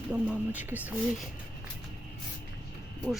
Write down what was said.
До мамочки своєї. Боже.